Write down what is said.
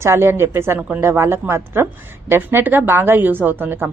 అని చెప్పేసి అనుకునే వాళ్ళకి మాత్రం డెఫినెట్గా బాగా యూజ్ అవుతుంది.